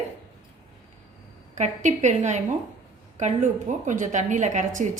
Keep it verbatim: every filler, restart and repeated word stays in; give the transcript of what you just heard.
கட்டி பெருங்காயமும் கல் உப்பும் கொஞ்சம் தண்ணியில் கரைச்சி வச்சு.